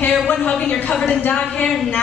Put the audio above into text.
Hair, one hug and you're covered in dog hair.